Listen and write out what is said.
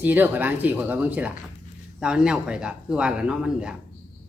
ซีเด้อข่อยวาจั่งซี้ข่อยก็เบิ่งสิล่ะแต่ว่าแนวข่อยก็คือว่าล่ะเนาะมันแบบ